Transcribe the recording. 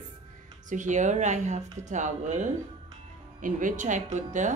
So here I have the towel in which I put the